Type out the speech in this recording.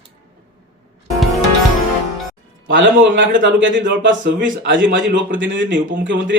पालम व गंगाखेड तालुक्यातील जवळपास 26 आजी माजी लोकप्रतिनिधींनी उपमुख्यमंत्री.